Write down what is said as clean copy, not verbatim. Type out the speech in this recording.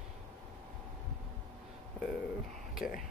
Okay.